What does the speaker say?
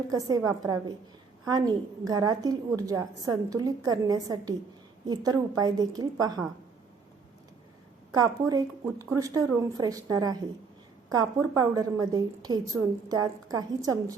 कसे वापरावे आणि घरातील ऊर्जा संतुलित करण्यासाठी इतर उपाय देखील पहा. कापूर एक उत्कृष्ट रूम फ्रेशनर आहे. कापूर पावडरमध्ये ठेचून त्यात काही चमचे.